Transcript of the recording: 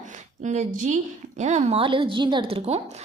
இங்கே ஜி, ஏன்னா நம்ம மாறிலி ஜின்னு தான் எடுத்திருக்கோம்.